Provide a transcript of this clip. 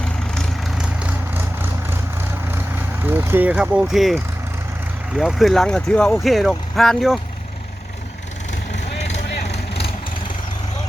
โอเคครับ โอเค เดี๋ยวขึ้นหลังก็ถือว่าโอเคดอกผ่านอยู่